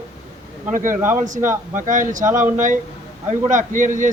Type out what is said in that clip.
మనకు రావాల్సిన బకాయిలు చాలా ఉన్నాయి. అవి కూడా క్లియర్ చేసి.